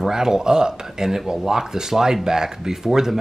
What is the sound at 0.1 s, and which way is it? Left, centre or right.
Speech, right.